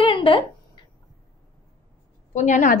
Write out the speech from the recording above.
ഉണ്ട്. അപ്പോൾ ഞാൻ.